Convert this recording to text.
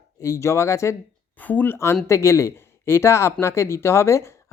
এই জবা গাছের ফুল আনতে গেলে এটা আপনাকে দিতে হবে।